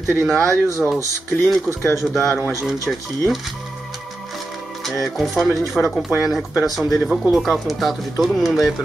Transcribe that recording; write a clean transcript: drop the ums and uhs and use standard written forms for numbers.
Veterinários, aos clínicos que ajudaram a gente aqui. Conforme a gente for acompanhando a recuperação dele, vou colocar o contato de todo mundo aí para